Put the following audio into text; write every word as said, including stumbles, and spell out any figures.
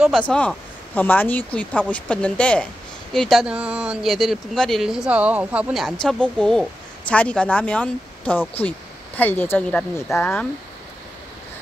좁아서 더 많이 구입하고 싶었는데 일단은 얘들을 분갈이를 해서 화분에 앉혀보고 자리가 나면 더 구입할 예정이랍니다.